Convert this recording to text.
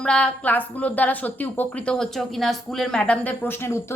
ক্লাসগুলোর দ্বারা সত্যি উপকৃত হচ্ছ কিনা, স্কুলের ম্যাডামদের প্রশ্নের উত্তর।